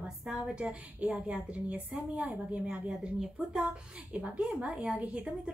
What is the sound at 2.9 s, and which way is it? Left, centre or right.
Speech, centre.